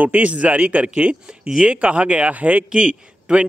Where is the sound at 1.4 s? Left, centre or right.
Centre.